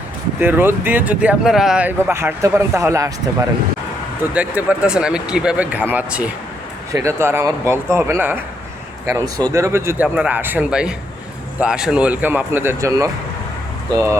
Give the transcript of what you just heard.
তো রোদ দিয়ে যদি আপনারা এইভাবে হাঁটতে পারেন তাহলে আসতে পারেন। তো দেখতে পারতেছেন আমি কীভাবে ঘামাচ্ছি, সেটা তো আর আমার বলতে হবে না, কারণ সৌদি আরবে যদি আপনারা আসেন ভাই, তো আসেন, welcome আপনাদের জন্য। তো।